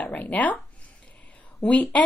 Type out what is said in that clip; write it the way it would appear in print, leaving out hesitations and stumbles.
Right now. We